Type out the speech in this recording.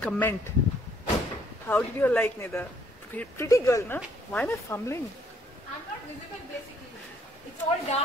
Comment. How did you like Nida? Pretty girl, na? Why am I fumbling? I'm not visible basically. It's all dark.